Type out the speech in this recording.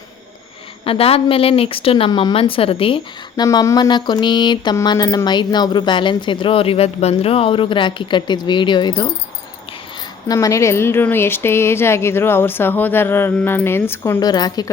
ಅದಾದಮೇಲೆ ನೆಕ್ಸ್ಟು ನಮ್ಮಮ್ಮನ ಸರದಿ. ನಮ್ಮಮ್ಮನ ಕೊನೆ ತಮ್ಮ, ನನ್ನ ಮೈದ್ನ ಒಬ್ಬರು ಬ್ಯಾಲೆನ್ಸ್ ಇದ್ದರು, ಅವ್ರು ಇವತ್ತು ಬಂದರು. ಅವ್ರಿಗೆ ರಾಖಿ ಕಟ್ಟಿದ ವೀಡಿಯೋ ಇದು. ನಮ್ಮ ಮನೇಲಿ ಎಲ್ಲರೂ ಎಷ್ಟೇ ಏಜ್ ಆಗಿದ್ರು ಅವ್ರ ಸಹೋದರರನ್ನ ನೆನೆಸ್ಕೊಂಡು ರಾಖಿ.